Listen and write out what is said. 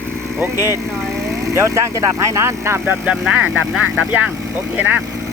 โอเค เดี๋ยวช่างจะดับให้นะดับดับดับนะดับนะดับยังโอเคนะ